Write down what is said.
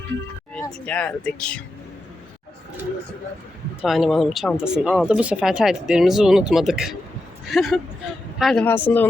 Evet, geldik. Tanem Hanım çantasını aldı. Bu sefer terliklerimizi unutmadık. Her defasında.